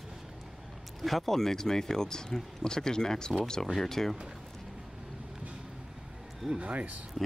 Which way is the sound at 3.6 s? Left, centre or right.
Centre.